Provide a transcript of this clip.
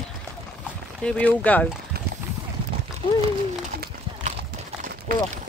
Here we all go. Woo. We're off.